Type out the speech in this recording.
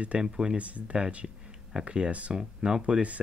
De tempo e necessidade. A criação não pode.